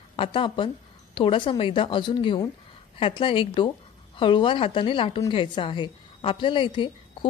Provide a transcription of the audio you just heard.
आता आपण थोडासा मैदा अजून घेऊन ह्यातला एक डो हळूवार हाताने लाटून घ्यायचा आहे. आपल्याला इथे खूप